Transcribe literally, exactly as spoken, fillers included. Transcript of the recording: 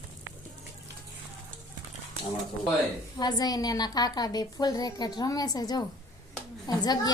આમાં થોડું અજય ને એના કાકા બે ફૂલ રેકેટ રમે છે. જો એ જગ્યા.